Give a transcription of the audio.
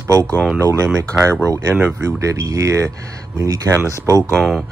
Spoke on No Limit Cairo interview that he had when he kind of spoke on